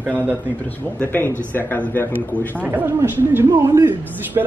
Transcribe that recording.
No Canadá tem preço bom? Depende se a casa vier com encosto. Aquelas manchinhas de mão ali, desesperadamente.